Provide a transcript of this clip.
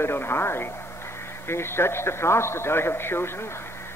On high. Such the fast that I have chosen.